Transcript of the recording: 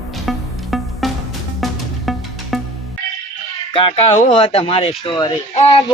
કાકા, હું હોય તમારે એક તો અરે. આ.